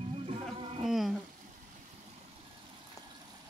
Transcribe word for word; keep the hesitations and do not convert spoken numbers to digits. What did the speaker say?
Mm.